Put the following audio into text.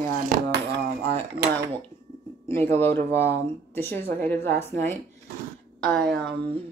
When I make a load of dishes like I did last night, I